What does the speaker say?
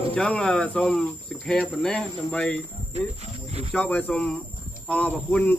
អញ្ចឹងសូមសង្ខេបប៉ុណ្ណេះដើម្បីបញ្ចប់ហើយសូមអរគុណ។